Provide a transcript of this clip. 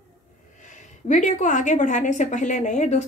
Video को आगे बढ़ाने से पहले नए दोस्तों।